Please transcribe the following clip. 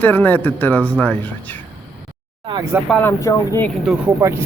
Internety teraz zajrzeć. Tak, zapalam ciągnik, tu chłopaki.